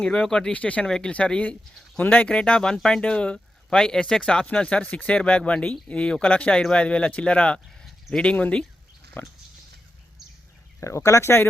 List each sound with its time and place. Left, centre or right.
0.0 s speech: centre
0.5 s speech: left
0.9 s speech: centre
2.0 s speech: left
2.2 s speech: left
9.2 s pig: left
10.8 s speech: left